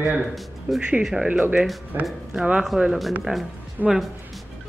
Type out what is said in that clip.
Sí, sabes lo que es. ¿Eh? Abajo de la ventana. Bueno.